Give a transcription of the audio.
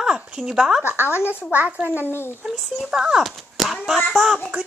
Bop. Can you bop? But I want to watch one of me. Let me see you bop. Bop, bop, bop. Good.